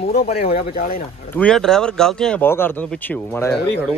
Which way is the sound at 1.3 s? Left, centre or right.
Centre.